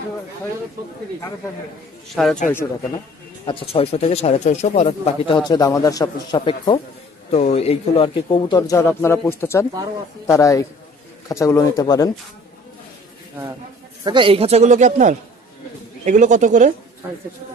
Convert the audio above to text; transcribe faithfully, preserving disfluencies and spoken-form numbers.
সাড়ে ছয়শো টাকা না? আচ্ছা, ছয়শো থেকে সাড়ে ছয়শো, বাকিটা হচ্ছে দামাদার সাপেক্ষ। তো এইগুলো আর কি কবুতর যারা আপনারা পুষতে চান তারা এই খাঁচাগুলো নিতে পারেন। হ্যাঁ কাকা, এই খাঁচাগুলো কি আপনার? এগুলো কত করে?